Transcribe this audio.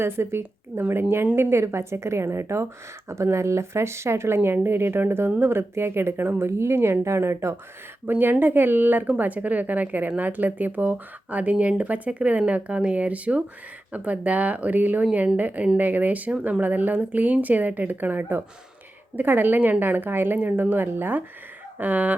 Recipe നമ്മുടെ ഞണ്ടിന്റെ ഒരു പച്ചക്കറിയാണ് കേട്ടോ. അപ്പോൾ നല്ല ഫ്രഷ് ആയിട്ടുള്ള ഞണ്ട് കിട്ടിയിട്ടുണ്ട്. ഇതൊന്ന് വൃത്തിയാക്കി എടുക്കണം. വലിയ ഞണ്ടാണ് കേട്ടോ. അപ്പോൾ ഞണ്ടൊക്കെ എല്ലാവർക്കും പച്ചക്കറി വെക്കാനൊക്കെ അറിയാം. നാട്ടിലെത്തിയപ്പോൾ ആദ്യം ഞണ്ട് പച്ചക്കറി തന്നെ വെക്കാമെന്ന് വിചാരിച്ചു. അപ്പോൾ അതാ 1 കിലോ ഞണ്ട് ഉണ്ട് ഏകദേശം. നമ്മളതെല്ലാം ഒന്ന് ക്ലീൻ ചെയ്തിട്ട് എടുക്കണം കേട്ടോ. ഇത് കടലിലെ ഞണ്ടാണ്, കായലിലെ ഞണ്ടൊന്നും അല്ല.